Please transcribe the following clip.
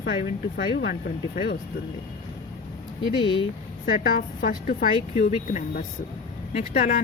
5 into 5 125 వస్తుంది. ఇది set of first five cubic numbers. Next అలా.